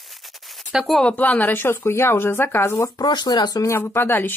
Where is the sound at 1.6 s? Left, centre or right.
Left.